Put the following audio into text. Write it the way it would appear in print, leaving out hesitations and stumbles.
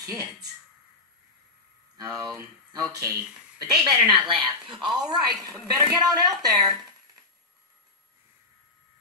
Kids. Oh, okay. But they better not laugh. All right, better get on out there.